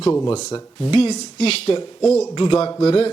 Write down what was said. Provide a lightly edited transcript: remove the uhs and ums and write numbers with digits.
Olması. Biz işte o dudakları